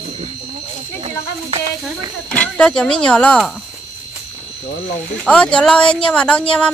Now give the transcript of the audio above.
Cho cho mình nhỏ lo. Ơ cho lâu em nhưng mà đâu nha mà.